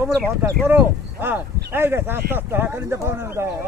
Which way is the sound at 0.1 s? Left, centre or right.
Right.